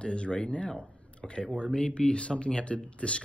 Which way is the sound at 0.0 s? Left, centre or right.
Left.